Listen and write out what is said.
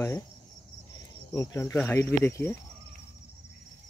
है। और प्लांट का हाइट भी देखिए।